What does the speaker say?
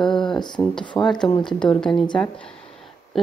Sunt foarte multe de organizat.